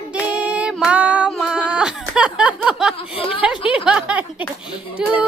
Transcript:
Mama, happy birthday to.